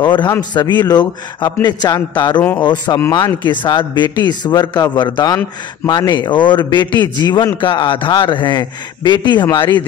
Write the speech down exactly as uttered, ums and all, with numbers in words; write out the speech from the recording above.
और हम सभी लोग अपने चांद तारों और सम्मान के साथ बेटी ईश्वर का वरदान माने और बेटी जीवन का आधार है। बेटी हमारी।